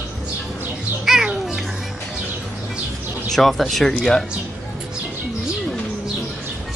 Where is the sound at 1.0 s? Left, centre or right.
Centre.